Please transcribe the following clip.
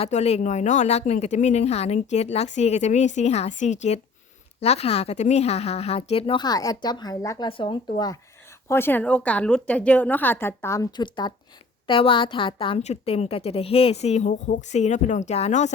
ตัวเลขหน่อยเนาะหลักหนึ่งก็จะมี1517หลักสี่ก็จะมี4547หลักห้าก็จะมี5557เนาะค่ะแอดจับให้หลักละ2ตัว เพราะฉะนั้นโอกาสหลุดจะเยอะเนาะค่ะถ้าตามชุดตัด แต่ว่าถ้าตามชุดเต็มก็จะได้เฮ4664เนาะพี่น้องจ๋าเนาะ